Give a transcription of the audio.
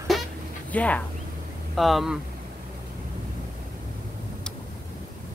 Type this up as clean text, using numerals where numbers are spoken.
Yeah.